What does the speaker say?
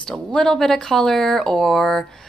A little bit of color or